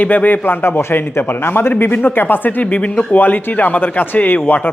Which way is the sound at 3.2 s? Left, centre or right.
Left.